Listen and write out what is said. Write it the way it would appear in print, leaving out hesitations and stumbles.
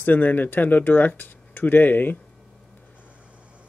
In their Nintendo Direct today.